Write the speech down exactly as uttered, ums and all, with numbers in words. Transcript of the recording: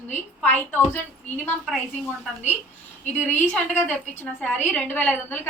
Five thousand minimum pricing ఉంటుంది. ఇది రీసెంట్గా తెప్పించిన శారీ, రెండు వేల ఐదు వందలకి.